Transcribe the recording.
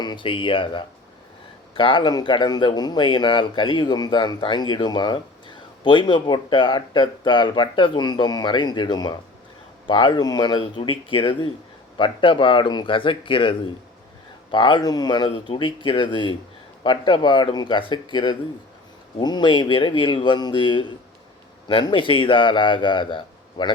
செய்யாதா? காலம் கடந்த உண்மையினால் கலியுகம்தான் தாங்கிடுமா? பொய்மை போட்ட ஆட்டத்தால் பட்ட துன்பம் மறைந்திடுமா? பாழும் மனது துடிக்கிறது, பட்ட பாடும் கசக்கிறது. பாழும் மனது துடிக்கிறது, பட்ட பாடும் கசக்கிறது. உண்மை விரைவில் வந்து நன்மை செய்தாலாகாதா? வணக்கம்.